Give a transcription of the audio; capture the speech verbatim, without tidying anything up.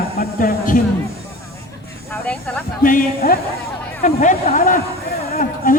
บรรจงชิม ขาวแดงสลับกัน ใหญ่โอ๊ะทำโค้งสายมา เอา